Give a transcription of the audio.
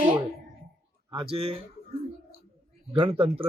આજે ગણતંત્ર.